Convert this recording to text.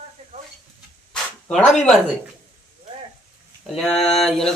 ઘણા બીમાર છે. એટલે એને.